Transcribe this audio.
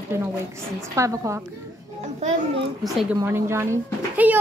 Been awake since 5 o'clock. You say good morning, Johnny? Hey.